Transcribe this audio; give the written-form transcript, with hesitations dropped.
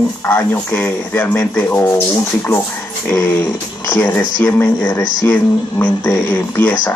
Año que realmente, o un ciclo que recientemente empieza.